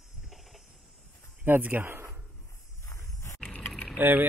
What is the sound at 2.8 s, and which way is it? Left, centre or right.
Roaring cats, left.